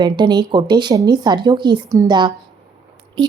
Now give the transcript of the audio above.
వెంటనే కొటేషన్ని సర్యోకి ఇస్తుందా?